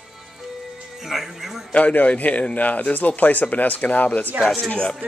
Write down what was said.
In Iron River? Oh, no, there's a little place up in Escanaba that's a passage up.